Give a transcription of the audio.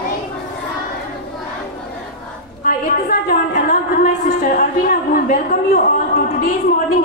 I, Irtiza John, along with my sister Arbina Gul, welcome you all to today's morning.